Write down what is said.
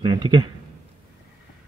हैं, ठीक है।